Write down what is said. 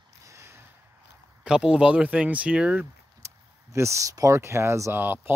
Couple of other things here. This park has a